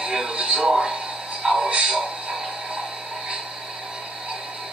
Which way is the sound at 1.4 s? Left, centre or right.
Centre.